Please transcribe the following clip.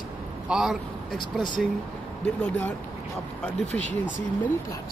Are expressing their deficiency in many plants.